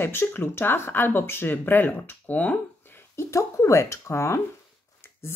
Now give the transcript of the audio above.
Przy kluczach albo przy breloczku. I to kółeczko.